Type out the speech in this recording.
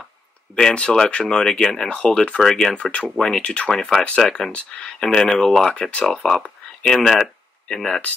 band selection mode again and hold it for 20 to 25 seconds, and then it will lock itself up in that.